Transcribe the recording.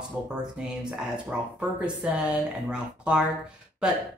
Birth names as Ralph Ferguson and Ralph Clark, but